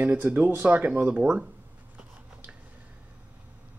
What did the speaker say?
And it's a dual socket motherboard.